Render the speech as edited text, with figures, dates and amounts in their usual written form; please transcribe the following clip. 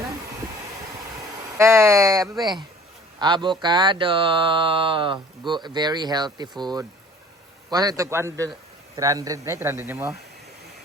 Eh, bebe. Avocado. Go, very healthy food. Kuha ito, kuha 300 na, 300 nimo.